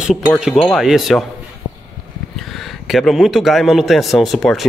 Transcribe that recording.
Suporte igual a esse, ó. Quebra muito gás em manutenção, suporte.